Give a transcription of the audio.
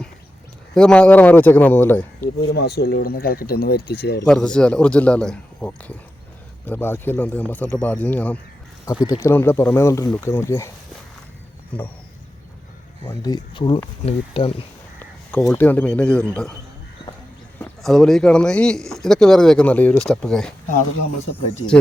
ഇത് വേറെ മാറി വെച്ചേക്കുന്നതാണോ അല്ലേ? ഇതിപ്പോൾ ഒരു മാസമുള്ളൂ, ഇവിടെ നിന്ന് കൽക്കട്ടയിൽ നിന്ന് വരുത്തിച്ചത്. വരുത്തിച്ചതല്ലേ, ഒറിജിനൽ അല്ലേ? ഓക്കെ. പിന്നെ ബാക്കിയെല്ലാം എന്ത് അംബാസഡർ ബാഡ്ജിങ് കാണാം. അപ്പോൾ ഇതൊക്കെ വണ്ടിയുടെ പുറമേ നല്ലൊരു ലുക്ക് നോക്കിയേ, ഉണ്ടോ? വണ്ടി full neat and quality വണ്ടി മെയിൻറ്റെയിൻ ചെയ്തിട്ടുണ്ട്. അതുപോലെ ഈ കാണുന്ന ഇതൊക്കെ വേറെ ചെയ്തേക്കുന്നല്ലേ ഈ ഒരു സ്റ്റെപ്പൊക്കെ? അതൊക്കെ നമ്മൾ സെപ്പറേറ്റ് ചെയ്തു.